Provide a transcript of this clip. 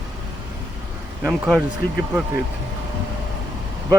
Нам кажуть, скільки платити.